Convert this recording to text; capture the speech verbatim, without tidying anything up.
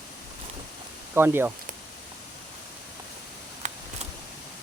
ก้อนเดียว